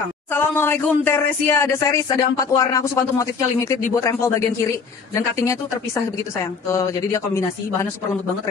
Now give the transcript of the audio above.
Assalamualaikum Teresia, ada series, ada 4 warna. Aku suka untuk motifnya limited, dibuat rempel bagian kiri dan cuttingnya tuh terpisah begitu sayang. Tuh, jadi dia kombinasi, bahannya super lembut banget.